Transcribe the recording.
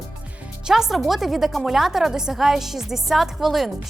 Час роботи від акумулятора досягає 60 хвилин.